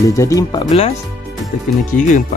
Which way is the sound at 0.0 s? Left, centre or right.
Centre.